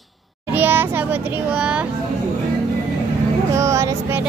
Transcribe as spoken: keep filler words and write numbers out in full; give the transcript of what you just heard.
Dia sahabat Riwa. Tuh ada sepeda.